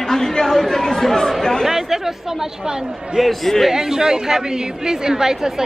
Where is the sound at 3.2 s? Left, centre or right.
Centre.